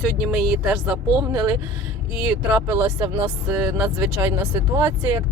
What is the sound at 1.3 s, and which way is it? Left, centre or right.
Speech, centre.